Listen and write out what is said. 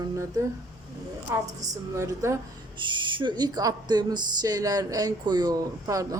Adı. Alt kısımları da şu ilk attığımız şeyler en koyu, pardon.